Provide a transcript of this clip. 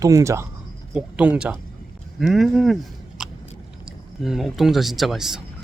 옥동자. 옥동자 진짜 맛있어.